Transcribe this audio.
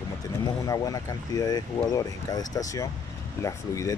Como tenemos una buena cantidad de jugadores en cada estación, la fluidez.